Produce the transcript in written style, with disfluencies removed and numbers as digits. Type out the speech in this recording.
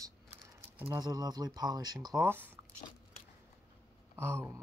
Another lovely polishing cloth. Oh.